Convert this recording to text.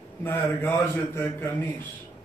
να εργάζεται κανείς.